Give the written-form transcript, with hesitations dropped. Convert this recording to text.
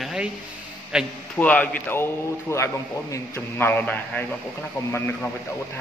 ហើយធ្វើឲ្យវីដេអូធ្វើឲ្យបងប្អូនមានចម្ងល់បាទហើយបងប្អូនខ្លះក៏មិននៅក្នុងវីដេអូថា។